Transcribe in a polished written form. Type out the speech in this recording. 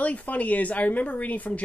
Really funny is I remember reading from